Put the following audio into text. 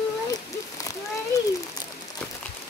Like this place.